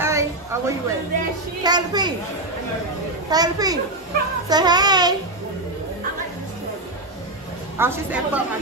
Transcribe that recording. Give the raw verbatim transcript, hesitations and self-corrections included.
Hey, oh, where you at? Kayla P. Kayla P. Say hey. Oh, she said fuck my.